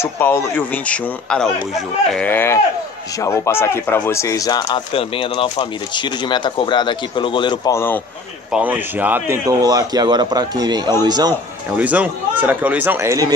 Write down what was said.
O Paulo e o 21 Araújo. É, já vou passar aqui para vocês já a também a da Nova Família. Tiro de meta cobrada aqui pelo goleiro Paulão. Paulão já tentou rolar aqui agora para quem vem. É o Luizão? É o Luizão? Será que é o Luizão? É ele mesmo.